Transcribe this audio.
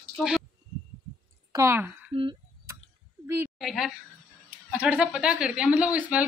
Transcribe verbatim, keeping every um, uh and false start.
तो का घर और थोड़ा सा पता करते हैं, मतलब वो स्मेल।